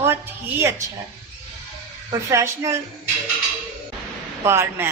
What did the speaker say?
बहुत ही अच्छा है, प्रोफेशनल बारमैन।